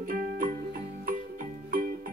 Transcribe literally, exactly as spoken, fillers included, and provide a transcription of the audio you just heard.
(no speech)